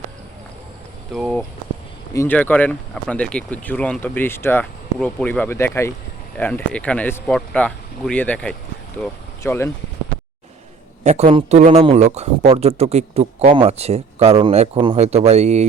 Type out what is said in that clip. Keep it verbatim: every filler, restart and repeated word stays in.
তো এনজয় করেন, আপনাদেরকে একটু ঝুলন্ত ব্রিজটা পুরোপুরিভাবে দেখাই অ্যান্ড এখানে স্পটটা ঘুরিয়ে দেখাই। তো চলেন। এখন তুলনামূলক পর্যটক একটু কম আছে, কারণ এখন হয়তো বা এই।